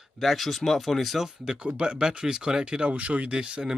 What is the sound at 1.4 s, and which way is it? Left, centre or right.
Speech, right.